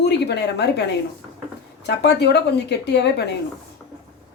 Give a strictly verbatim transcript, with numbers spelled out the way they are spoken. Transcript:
பூரிக்கு பிணையிற மாதிரி பிணையணும். சப்பாத்தியோட கொஞ்சம் கெட்டியாகவே பிணையணும்.